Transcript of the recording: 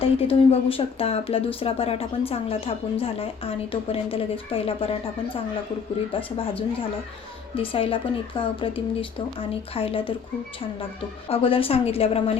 आता इथे तुम्ही बघू शकता आपला दुसरा पराठा पण चांगला थापून झाला आहे आणि तोपर्यंत लगेच पहिला पराठा पण चांगला कुरकुरीत असं भाजून झाला आहे. दिसायला पण इतका अप्रतिम दिसतो आणि खायला तर खूप छान लागतो. अगोदर सांगितल्याप्रमाणे.